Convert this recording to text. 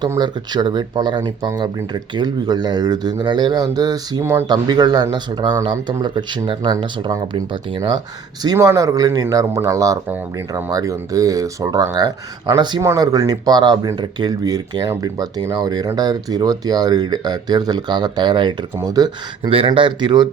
தமிழர் கட்சியோட வேட்பாளராக நிற்பாங்க அப்படின்ற கேள்விகள்லாம் எழுது. இந்த நிலையில் வந்து சீமான் தம்பிகள்லாம் என்ன சொல்கிறாங்க, நாம் தமிழர் கட்சியினர்லாம் என்ன சொல்கிறாங்க அப்படின்னு பார்த்தீங்கன்னா, சீமானவர்களே நின்னா ரொம்ப நல்லாயிருக்கும் அப்படின்ற மாதிரி வந்து சொல்கிறாங்க. ஆனால் சீமானவர்கள் நிற்பாரா அப்படின்ற கேள்வி இருக்கேன் அப்படின்னு பார்த்தீங்கன்னா, அவர் 2026 தேர்தலுக்காக தயாராகிட்டு இருக்கும்போது இந்த 2020.